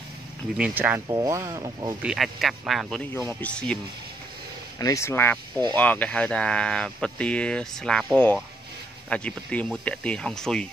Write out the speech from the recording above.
វាមានច្រើនពណ៌បងប្អូនគេអាចកាត់បានព្រោះនេះយកមកពីសៀមអានេះស្លាពណ៌គេហៅថាប្រទាស្លាពណ៌ដែលជាប្រទាមួយតាក់ទាញហុងស៊ុយ។